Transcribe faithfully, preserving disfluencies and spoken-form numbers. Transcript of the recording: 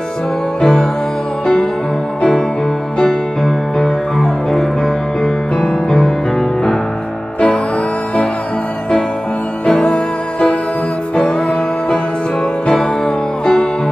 So long. I love her so long.